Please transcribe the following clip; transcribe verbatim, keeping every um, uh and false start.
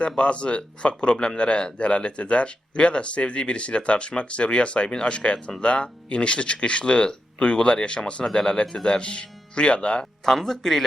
Bazı ufak problemlere delalet eder. Rüyada sevdiği birisiyle tartışmak ise rüya sahibinin aşk hayatında inişli çıkışlı duygular yaşamasına delalet eder. Rüyada tanıdık biriyle